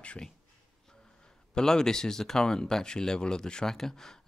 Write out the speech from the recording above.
Below this is the current battery level of the tracker.